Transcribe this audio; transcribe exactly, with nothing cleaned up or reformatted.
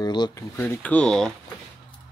Looking pretty cool.